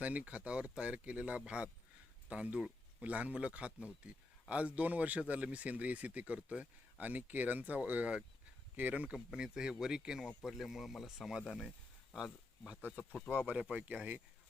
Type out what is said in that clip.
रासायनिक खतावर तयार केलेला भात तांदूळ लहान मुलं खात नव्हती. आज 2 वर्ष झालं मी सेंद्रिय शेती करतो आहे आणि केरन कंपनीचं हे वरिकेन वापरल्यामुळं मला समाधान आहे. आज भाताचा फुटवा बऱ्यापैकी आहे.